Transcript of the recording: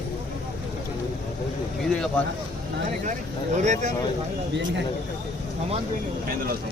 మీదే.